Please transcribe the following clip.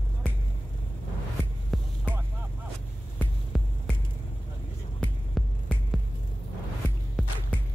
Awas, maaf, maaf.